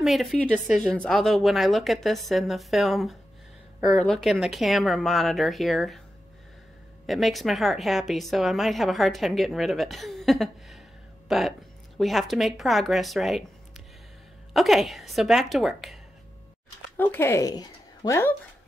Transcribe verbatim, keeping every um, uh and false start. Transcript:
Made a few decisions, although when I look at this in the film or look in the camera monitor here, it makes my heart happy, so I might have a hard time getting rid of it. But we have to make progress, right? Okay, so back to work. Okay, well,